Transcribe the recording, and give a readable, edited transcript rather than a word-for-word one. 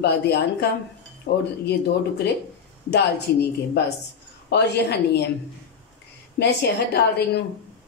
बादियान का और ये 2 टुकड़े दालचीनी के बस। और ये हनी है, मैं शहद डाल रही हूँ।